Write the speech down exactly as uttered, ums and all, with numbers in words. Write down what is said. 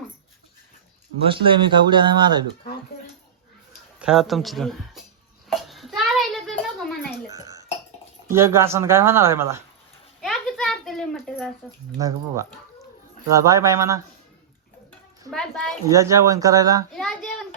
बसलोय मी, का उड्या नाही मारायलो. खा तुमची तुम्ही. चालायला तर नको म्हणायला. एक घासन काय होणार आहे मला? एक चारते लय मोठे असं. नाही बाबा, चला बाय बाय म्हणा. Bye bye. या जेवण करायला. या जेवण.